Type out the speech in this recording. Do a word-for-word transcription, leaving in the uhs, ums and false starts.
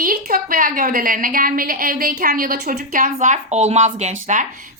Fiil kök veya gövdelerine gelmeli. Evdeyken ya da çocukken zarf olmaz gençler.